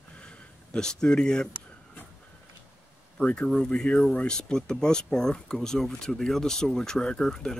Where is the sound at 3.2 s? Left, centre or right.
Left.